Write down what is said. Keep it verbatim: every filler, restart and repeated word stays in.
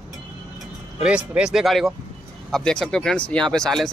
Race race दे गाड़ी को। आप देख सकते हो फ्रेंड्स यहाँ पे साइलेंसर।